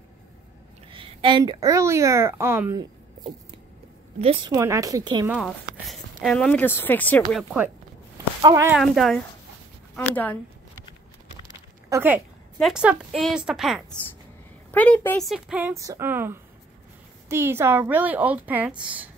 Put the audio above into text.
And earlier, this one actually came off. And let me just fix it real quick. Alright, I'm done. I'm done. Okay, next up is the pants. Pretty basic pants. These are really old pants.